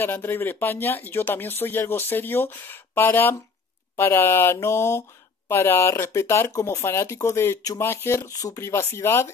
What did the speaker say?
Driver España, y yo también soy algo serio para respetar como fanático de Schumacher su privacidad.